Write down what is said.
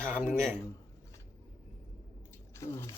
ชามนึงเนี่ย